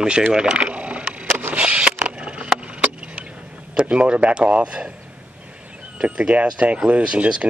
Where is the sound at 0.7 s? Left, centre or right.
Right.